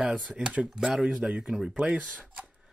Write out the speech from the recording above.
Has batteries that you can replace.